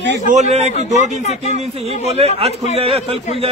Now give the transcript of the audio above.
बोल रहे हैं कि 2 दिन से 3 दिन से यही बोले, आज खुल जाएगा, कल खुल जाएगा।